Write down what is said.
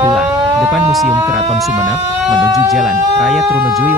Abdullah, depan Museum Keraton Sumenep, menuju Jalan Raya Trunojoyo